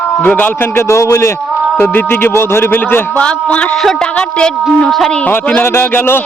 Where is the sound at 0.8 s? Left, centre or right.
Left.